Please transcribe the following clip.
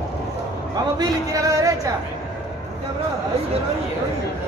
Vamos, Billy, tira a la derecha. Ahí, ahí, ahí.